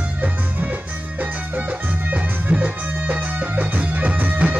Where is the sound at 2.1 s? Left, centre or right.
Right.